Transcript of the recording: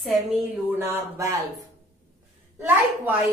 Semilunar valve. Likewise,